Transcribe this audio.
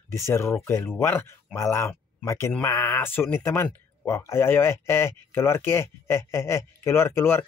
Disuruh keluar malah makin masuk nih teman. Wow, ayo ayo keluar ki keluar keluar.